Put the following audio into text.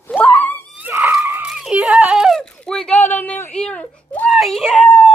What? Yeah! We got a new ear. What? Yeah!